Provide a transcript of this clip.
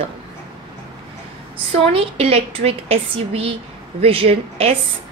Sony Electric SUV Vision S.